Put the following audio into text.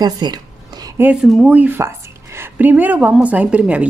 Casero. Es muy fácil. Primero vamos a impermeabilizar.